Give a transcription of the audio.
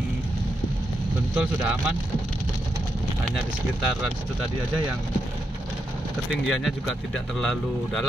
Bentoel sudah aman. Hanya di sekitaran situ tadi aja yang ketinggiannya juga tidak terlalu dalam.